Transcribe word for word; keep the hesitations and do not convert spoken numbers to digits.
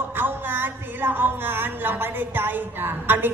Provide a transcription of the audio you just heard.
เอางานสิเราเอางานเราไปได้ใจ จ้ะ อันนี้